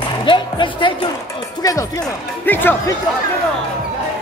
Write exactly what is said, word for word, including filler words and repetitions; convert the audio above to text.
Okay, let's take you together, together. Picture, picture, together.